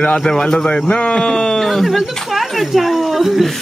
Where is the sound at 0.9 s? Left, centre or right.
Left.